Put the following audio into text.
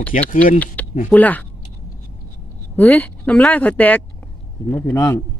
เขียคืน พุ้นล่ะ เฮ้ย น้ำลายข่อยแตก เห็นบ่พี่น้อง